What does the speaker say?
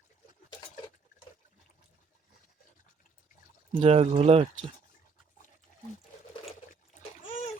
যা ঘোলা হচ্ছে।